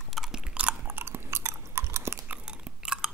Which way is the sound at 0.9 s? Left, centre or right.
Right.